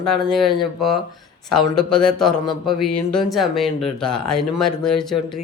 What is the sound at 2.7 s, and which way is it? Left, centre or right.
Speech, left.